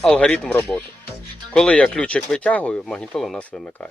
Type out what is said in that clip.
Алгоритм роботи. Коли я ключик витягую, магнітола у нас вимикає.